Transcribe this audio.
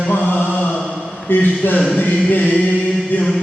ഇഷ്ടനിവേദ്യം.